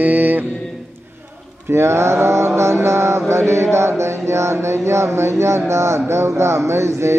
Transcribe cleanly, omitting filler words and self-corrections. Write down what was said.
Byārosanā paṭighasaññā nāññamaññassa dukkhamiccheyya.